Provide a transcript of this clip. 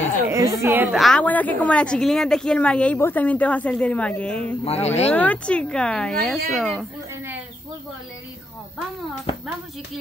Es cierto. Ah, bueno, es que como la chiquilina es de aquí el maguey, vos también te vas a hacer del maguey. Magueño. Oh, chica, eso. En el fútbol le dijo, vamos, vamos, chiquilina.